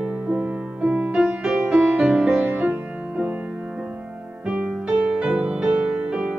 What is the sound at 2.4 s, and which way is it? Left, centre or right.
Music, right.